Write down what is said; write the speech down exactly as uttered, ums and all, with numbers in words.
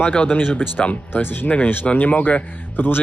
Ode mnie, żeby być tam. To jest coś innego niż no nie mogę tu dłużej.